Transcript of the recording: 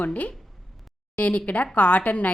అండి. నేను ఇక్కడ కాటన్.